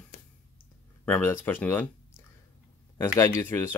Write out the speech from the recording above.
Remember, that's pushing the wheel in. And let's guide you through this.